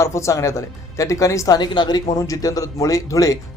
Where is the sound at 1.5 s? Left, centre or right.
Left.